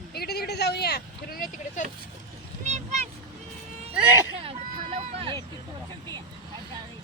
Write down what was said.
इकडे तिकडे जाऊन या, फिरून या तिकडे, चल.